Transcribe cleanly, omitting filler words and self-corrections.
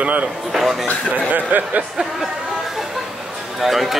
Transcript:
Good morning. Dankie.